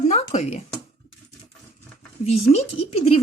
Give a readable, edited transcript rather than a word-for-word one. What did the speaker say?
Однакові. Візьміть і підрівняйте.